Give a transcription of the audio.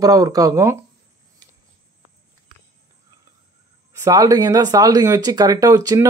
சூப்பராக ஒர்க் ஆகும். சால்ட்ரிங் இருந்தால் சால்ட்ரிங் வச்சு கரெக்டாக ஒரு சின்ன